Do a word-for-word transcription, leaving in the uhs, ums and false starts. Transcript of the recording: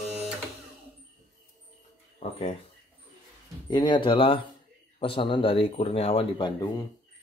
Oke. Ini adalah pesanan dari Kurniawan di Bandung.